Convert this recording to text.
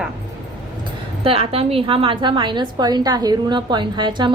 तर आता मी हा माझा मायनस पॉईंट आहे, ऋण पॉईंट, ह्याच्या.